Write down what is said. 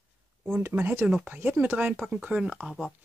Und man hätte noch Pailletten mit reinpacken können, aber